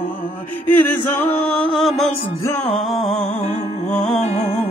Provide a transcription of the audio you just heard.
It is almost gone.